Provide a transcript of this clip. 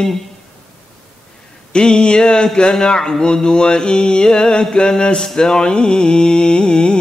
إياك نعبد وإياك نستعين.